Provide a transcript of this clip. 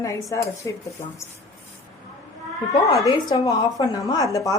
நைஸாக அரைச்சி எடுத்துக்கலாம். இப்போது அதே ஸ்டவ் ஆஃப் பண்ணாமல் அதில்.